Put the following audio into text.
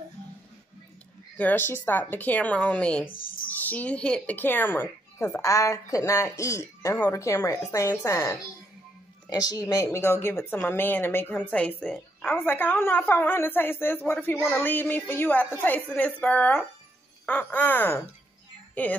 Girl, she stopped the camera on me. She hit the camera because I could not eat and hold the camera at the same time. And she made me go give it to my man and make him taste it. I was like, I don't know if I want him to taste this. What if he want to leave me for you after tasting this, girl? Uh-uh. It is.